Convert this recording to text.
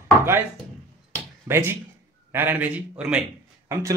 Guys, भेजी नारायण भेजी और मैं, हम।